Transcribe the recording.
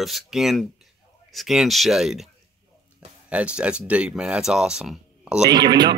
Of skin shade. That's deep, man. That's awesome. I love Ain't giving up.